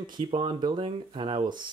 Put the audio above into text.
Keep on building, and I will